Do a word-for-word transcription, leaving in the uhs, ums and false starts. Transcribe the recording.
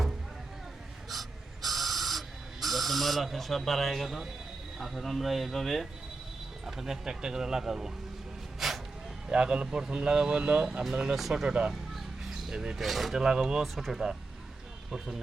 যত ময়লা আছে সব বাড়ায় গেল। এখন আমরা এইভাবে এখন একটা একটা করে লাগাবো। আগলে প্রথম লাগাবো হলো আপনার হলো ছোটোটা, এটা এটা লাগাবো ছোটোটা প্রথমে।